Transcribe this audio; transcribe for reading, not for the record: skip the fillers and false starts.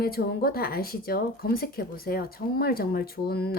좋은 거 다 아시죠? 검색해 보세요. 정말 정말 좋은.